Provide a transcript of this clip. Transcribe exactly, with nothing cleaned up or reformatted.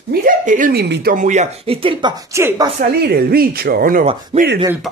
Mirá, él me invitó muy a... Este el pa... Che, va a salir el bicho, ¿o no va? Miren el pa...